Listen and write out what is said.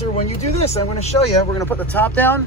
When you do this, I'm going to show you, we're going to put the top down.